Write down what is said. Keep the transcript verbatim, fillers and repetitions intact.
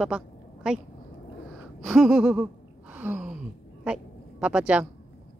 パパ。はい。はい、パパちゃん。